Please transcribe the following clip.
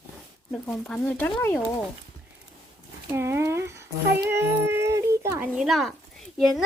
그럼 반으로 잘라요. 네, 할리가 아니라 얘는.